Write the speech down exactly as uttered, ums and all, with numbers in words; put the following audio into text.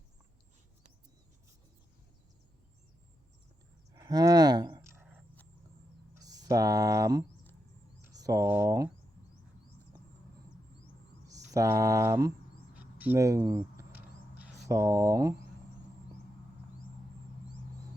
ห้า สาม สอง สาม หนึ่ง สอง